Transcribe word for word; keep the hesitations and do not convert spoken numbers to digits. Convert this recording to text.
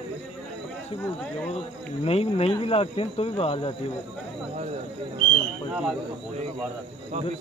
अच्छी बूट है वो तो, नहीं नहीं भी लागते हैं तो भी बाहर जाती है वो तो। बाहर जाती है। पलटी। बाहर जाती है।